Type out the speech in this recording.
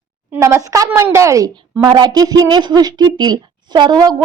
नमस्कार मंडळी, मराठी सिनेसृष्टीतील सर्व.